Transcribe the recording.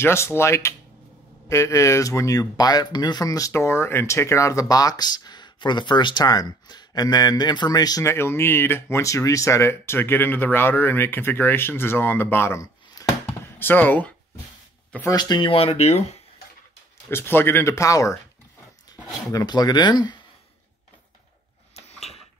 Just like it is when you buy it new from the store and take it out of the box for the first time. And then the information that you'll need once you reset it to get into the router and make configurations is all on the bottom. So the first thing you want to do is plug it into power. So we're going to plug it in.